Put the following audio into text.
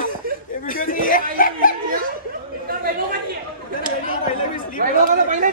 वैभव का तो पहले।